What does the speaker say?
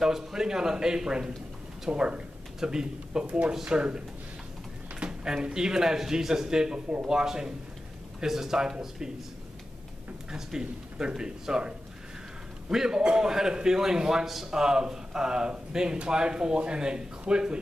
That was putting on an apron to work, to be before serving. And even as Jesus did before washing his disciples' feet, their feet, sorry. We have all had a feeling once of being prideful and then quickly